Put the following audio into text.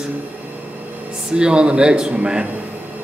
See you on the next one, man.